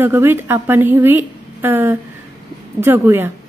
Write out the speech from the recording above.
जगवीत आपणही जगूया.